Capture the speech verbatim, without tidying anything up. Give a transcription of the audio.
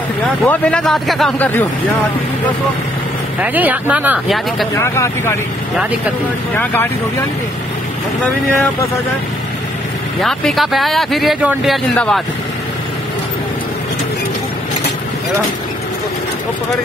वो बिना दांत का काम कर रही हूँ। यहाँ आती नहीं बस वो। है जी यहाँ ना ना यहाँ दिक्कत, यहाँ कहाँ आती गाड़ी, यहाँ दिक्कत नहीं, यहाँ गाड़ी थोड़ी आनी थी, मतलब ही नहीं है बस आ जाए। यहाँ पिकअप है या फिर ये जॉन डियर जिंदाबाद। तो पकड़।